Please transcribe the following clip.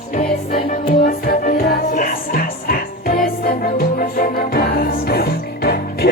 Jestem tu ostatni raz. Raz, raz, raz. Jestem tu i żegnam was.